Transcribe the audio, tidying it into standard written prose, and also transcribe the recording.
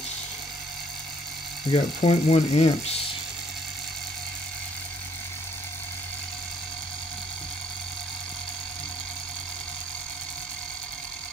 We got 0.1 amps.